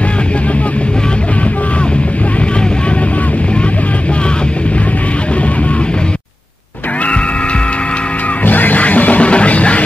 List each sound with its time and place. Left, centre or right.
8.5 s music: left